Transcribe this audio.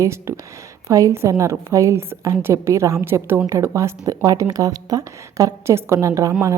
Waste files అన్నారు, files అని చెప్పి రామ్ చెప్తూ ఉంటాడు. వాటిని కాస్త కరెక్ట్ చేసుకున్నాను రామ్.